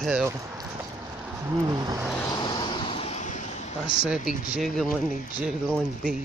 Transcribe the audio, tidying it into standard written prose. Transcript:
Hell. I said they jiggling, baby.